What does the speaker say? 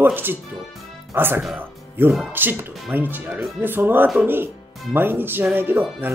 はきちっと朝から夜まできちっと毎日やる。で、その後に、毎日じゃないけど、なる